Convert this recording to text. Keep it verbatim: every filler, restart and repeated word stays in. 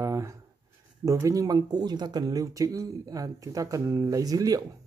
Đối với những băng cũ chúng ta cần lưu trữ, à, chúng ta cần lấy dữ liệu.